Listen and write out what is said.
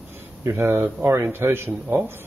You have orientation off.